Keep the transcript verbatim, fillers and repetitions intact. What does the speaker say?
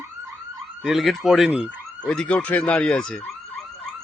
Rail gate পড়েনি, ওইদিকেও train দাঁড়িয়ে আছে।